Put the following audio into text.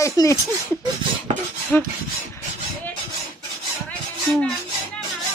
Ini.